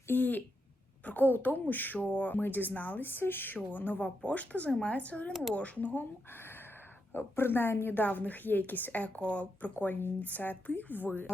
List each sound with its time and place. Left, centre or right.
0.1 s speech: left
3.1 s speech: left
4.2 s speech: left
6.3 s a sound: left
7.1 s speech: left
7.9 s speech: left
9.7 s speech: left